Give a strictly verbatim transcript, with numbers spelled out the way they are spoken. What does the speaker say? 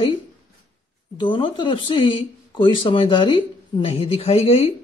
दोनों तरफ से ही कोई समझदारी नहीं दिखाई गई।